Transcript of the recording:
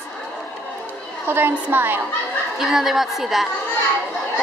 Hold her and smile, even though they won't see that.